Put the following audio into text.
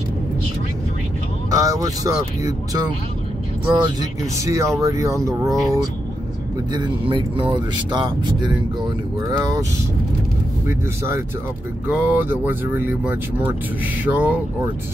Alright, what's up, YouTube? Well, as you can see already on the road, we didn't make no other stops, didn't go anywhere else. We decided to up and go. There wasn't really much more to show or to